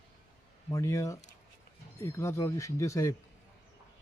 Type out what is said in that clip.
माननीय एकनाथरावजी शिंदेसाहेब.